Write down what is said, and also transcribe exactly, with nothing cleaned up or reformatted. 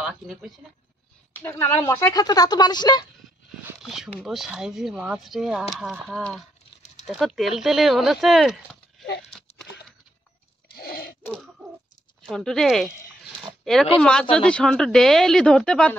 কিনে কইছি না, দেখ না আমার মশাই খাচ্ছে তা তো মানুষ না। কি সুন্দর সাইজের মাছ রে, আহা হা, দেখো তেল তেলে মনে হচ্ছে। সন্টু রে, এরকম মাছ যদি সন্টু ডেলি ধরতে পারত।